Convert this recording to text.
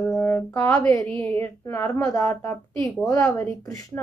Kaveri, Narmada, Tapti, Godavari, Krishna.